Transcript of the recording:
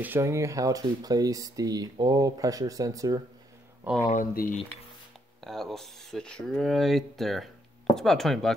Showing you how to replace the oil pressure sensor on the Atlas switch right there. It's about 20 bucks.